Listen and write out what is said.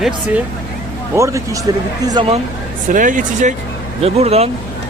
Hepsi oradaki işleri bittiği zaman sıraya geçecek ve buradan.